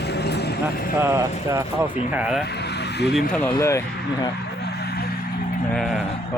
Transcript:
นะก็จะเข้าสิงหาแล้ว อยู่ริมถนนเลยนี่ฮะ